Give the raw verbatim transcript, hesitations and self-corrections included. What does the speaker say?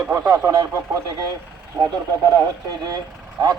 প্রশাসনের পক্ষ থেকে সতর্ক করা হচ্ছে যে।